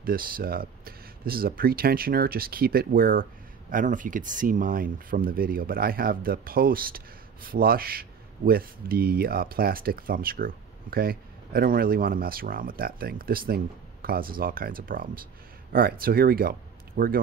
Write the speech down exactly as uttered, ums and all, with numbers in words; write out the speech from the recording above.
This, uh, this is a pretensioner. Just keep it where, I don't know if you could see mine from the video, but I have the post flush with the uh, plastic thumb screw, okay? I don't really want to mess around with that thing. This thing causes all kinds of problems. All right, so here we go. We're going.